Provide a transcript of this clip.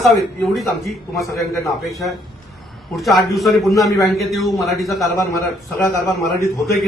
असावेत, एवढीच आमची तुम्हा सगळ्यांकडनं अपेक्षा आहे. पुढच्या 8 दिवसांनी पुन्हा आम्ही बँकेत येऊ. मराठीचा कारभार, सगळा कारभार मराठीत होतोय की.